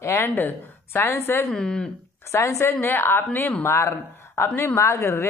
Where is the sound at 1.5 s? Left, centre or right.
Centre.